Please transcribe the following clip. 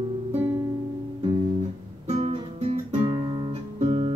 (no speech)